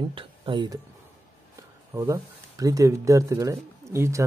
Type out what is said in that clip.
5. ಹೌದಾ ಪ್ರೀತಿಯ ವಿದ್ಯಾರ್ಥಿಗಳೇ, ಈ ಚಾನಲ್.